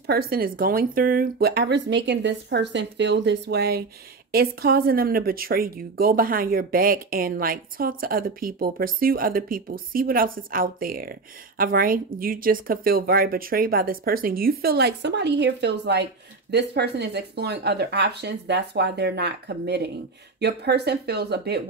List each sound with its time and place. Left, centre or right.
0.0 s speech: right